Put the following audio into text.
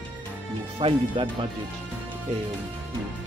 You find in that budget.